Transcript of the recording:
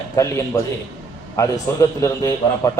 கல் என்பது அது சொர்க்கத்திலிருந்து வரப்பட்ட.